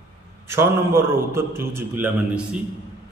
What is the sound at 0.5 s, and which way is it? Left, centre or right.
A man's voice, centre.